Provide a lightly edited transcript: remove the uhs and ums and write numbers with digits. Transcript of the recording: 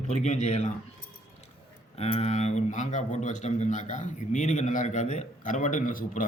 பொரிக்கவும் செய்யலாம். ஒரு மாங்காய் போட்டு வச்சிட்டோம்னு சொன்னாக்கா இது மீனுக்கு நல்லா இருக்காது, கருவாட்டுக்கு நல்லா சூப்பராக.